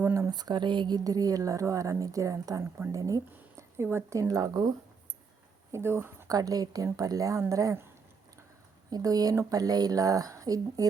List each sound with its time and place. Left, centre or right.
0.0 s a sound: right
0.3 s a woman's voice: right
5.7 s speech: right
6.2 s a woman's voice: right
8.9 s a woman's voice: right